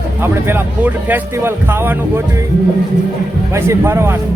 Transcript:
આપણે પેલા food festival ખાવાનું ગોઠવી, પછી ફરવાનું.